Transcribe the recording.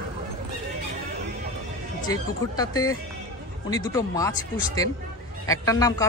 যে পুকুরটাতে উনি দুটো মাছ পুষতেন, একটার নাম।